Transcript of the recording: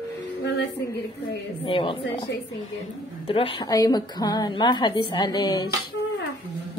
والله single كويس. اي والله. أحسن شيء single. تروح اي مكان ما حد يسأل ليش. صح.